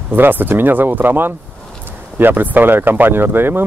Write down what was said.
Здравствуйте, меня зовут Роман. Я представляю компанию РДММ.